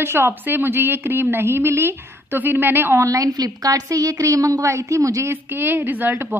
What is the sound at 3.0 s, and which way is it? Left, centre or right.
A woman's voice, right.